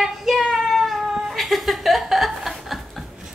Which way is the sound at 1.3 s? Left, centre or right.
Centre.